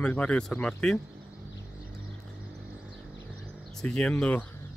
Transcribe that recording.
En el barrio de San Martín, siguiendo